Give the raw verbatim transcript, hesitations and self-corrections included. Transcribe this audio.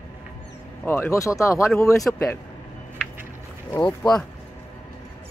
Ó, eu vou soltar a vara e vou ver se eu pego. Opa!